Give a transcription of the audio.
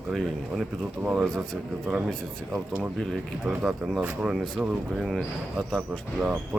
Україні. Вони підготували за цих півтора місяці автомобілі, які передати на Збройні Сили України, а також для